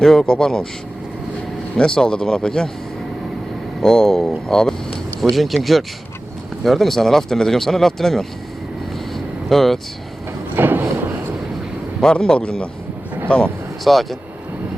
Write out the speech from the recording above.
Yok, koparmamış. Ne saldırdı buna peki? Oo abi. Fujin King Jerk. Gördün mü, sana laf dinle diyorum, sana laf dinlemiyorsun. Evet. Var değil mi balık ucunda? Tamam. Sakin.